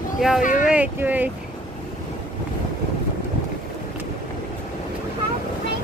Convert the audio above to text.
Yeah, you wait, you wait.